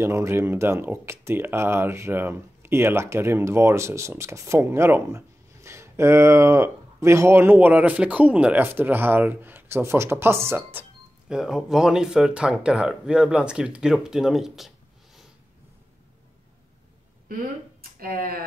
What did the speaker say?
Genom rymden och det är elaka rymdvarelser som ska fånga dem. Vi har några reflektioner efter det här liksom första passet. Vad har ni för tankar här? Vi har ibland skrivit gruppdynamik.